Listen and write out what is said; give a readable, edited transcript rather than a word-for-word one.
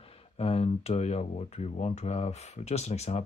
And yeah, what we want to have, just an example.